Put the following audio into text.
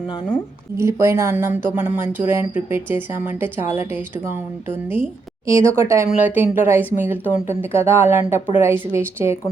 మిగిలిపోయిన అన్నంతో మనం మంచూరియన్ ప్రిపేర్ చేసామంటే చాలా టేస్ట్గా ఉంటుంది. ఏదో ఒక టైంలో అయితే ఇంట్లో రైస్ మిగులుతూ ఉంటుంది కదా, అలాంటప్పుడు రైస్ వేస్ట్ చేయకుండా.